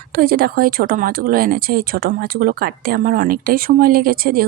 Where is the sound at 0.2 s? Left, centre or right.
Right.